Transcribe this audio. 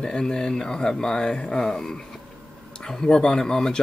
And then I'll have my Warbonnet Mama